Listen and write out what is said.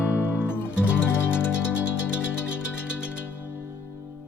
(no speech)